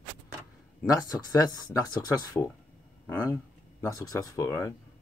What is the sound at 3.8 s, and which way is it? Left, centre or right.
Speech, centre.